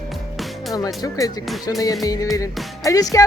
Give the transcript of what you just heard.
Ama çok acıkmış, ona yemeğini verin. Aliş gel.